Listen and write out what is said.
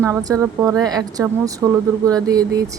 নাড়াচাড়ার পরে 1 চামচ হলুদের গুঁড়া দিয়ে দিয়েছি।